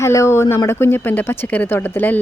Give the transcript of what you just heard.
Hello, നമ്മുടെ കുഞ്ഞപ്പന്റെ പച്ചക്കറി തോട്ടത്തിലെ.